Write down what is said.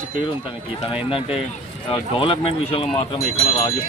పేరు ఉంది తనకి. తన ఏంటంటే డెవలప్మెంట్ విషయంలో మాత్రం ఎక్కడ రాజీ.